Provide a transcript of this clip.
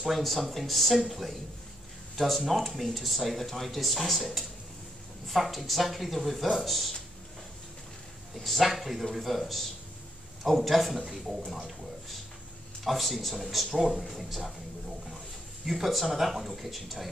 Explain something simply does not mean to say that I dismiss it. In fact, exactly the reverse. Exactly the reverse. Oh, definitely orgonite works. I've seen some extraordinary things happening with orgonite. You put some of that on your kitchen table.